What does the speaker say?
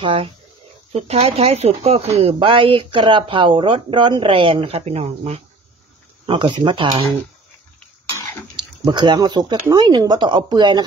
สุดท้ายท้ายสุดก็คือใบกระเพรารสร้อนแรงนะคะ พี่น้อง มา เฮาก็สิมาทาให้บักเขือเฮาสุกจักหน้อยหนึ่ง บ่ต้องเอาเปื่อยนะ